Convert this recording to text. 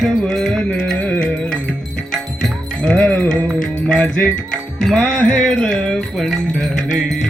आठवण, माझे माहेर पंढरी.